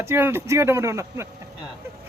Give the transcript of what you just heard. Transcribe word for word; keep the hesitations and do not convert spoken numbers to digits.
Chicken chicken tomato.